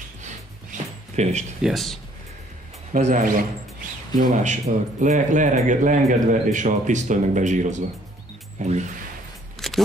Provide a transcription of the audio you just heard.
Finished. Yes. Lezárva, nyomás leengedve és a pisztoly meg bezsírozva. Ennyi.